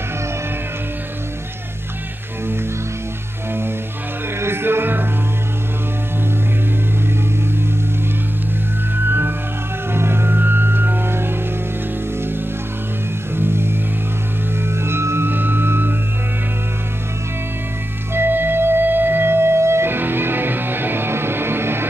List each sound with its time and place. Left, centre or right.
4.4 s music: right
8.9 s music: right
13.4 s music: right
14.8 s music: right
18.1 s music: right